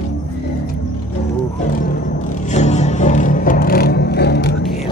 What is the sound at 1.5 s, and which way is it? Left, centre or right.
Music, left.